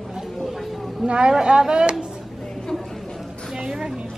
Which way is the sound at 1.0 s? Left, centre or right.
Right.